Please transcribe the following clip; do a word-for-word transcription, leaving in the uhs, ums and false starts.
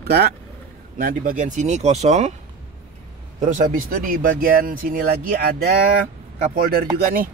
Nah, di bagian sini kosong. Terus habis itu di bagian sini lagi ada cup holder juga nih.